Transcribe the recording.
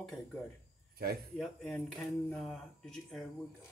Okay, good. Okay. Yep, and Ken, did you,